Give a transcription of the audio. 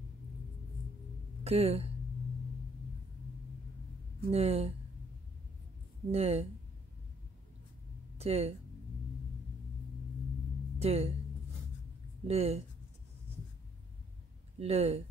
K, N, N, T, T, L, L.